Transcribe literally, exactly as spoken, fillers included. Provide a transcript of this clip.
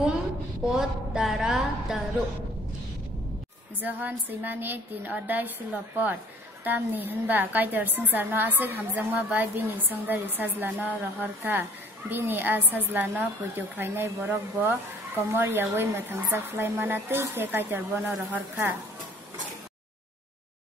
Pod dara taruk. Johon swimani tin odai shulo pod. Tamni hwnba Kaitor swngcharno aswk hamjakma bai bini songdari Sajlano rohorkha. Bini a Sajlano poito khlainai borok bo komor yaui mwthangjak phlai mana twi khe Kaitor bono rohorkha.